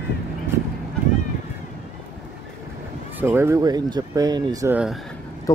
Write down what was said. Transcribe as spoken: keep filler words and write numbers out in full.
So everywhere in Japan is a